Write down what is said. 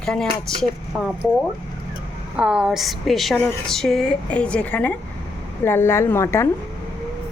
এখানে আছে পাঁপড়, আর স্পেশাল হচ্ছে এই যেখানে লাল লাল মাটন।